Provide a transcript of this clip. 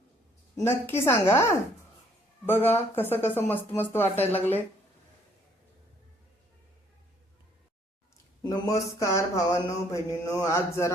नक्की सांगा. बघा कसं कसं मस्त मस्त वाटायला लागले. नमस्कार भावांनो बहिणींनो, आज जरा.